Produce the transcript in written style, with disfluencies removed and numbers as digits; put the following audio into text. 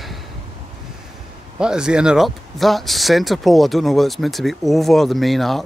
That is the inner up. That centre pole, I don't know whether it's meant to be over the main arch.